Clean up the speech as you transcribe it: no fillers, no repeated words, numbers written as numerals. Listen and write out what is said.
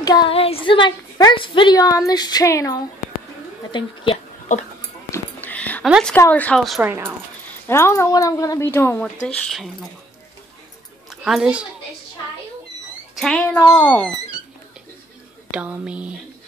Guys, this is my first video on this channel. I think, yeah. Okay. I'm at Skylar's house right now, and I don't know what I'm gonna be doing with this channel. On this channel. Dummy.